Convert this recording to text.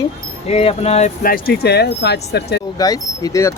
हे आपला प्लास्टिकचं आहे, पाच सरचे. गाईज, इथे.